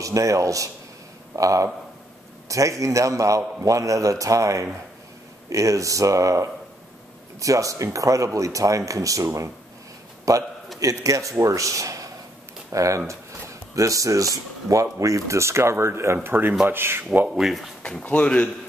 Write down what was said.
Nails, taking them out one at a time is just incredibly time consuming, but it gets worse. And this is what we've discovered and pretty much what we've concluded.